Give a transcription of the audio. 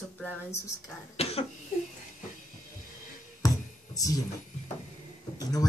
Soplaba en sus caras. Ven, sígueme. Y no.